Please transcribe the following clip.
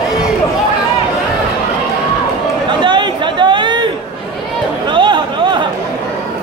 ¡Sal de ahí, sal de ahí! ¡Trabaja, trabaja!